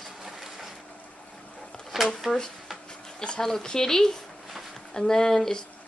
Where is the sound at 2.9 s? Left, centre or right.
Left.